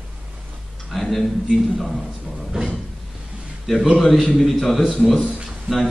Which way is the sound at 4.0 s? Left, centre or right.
Centre.